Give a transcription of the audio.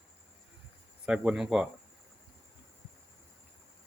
สายป่วนของพ่อ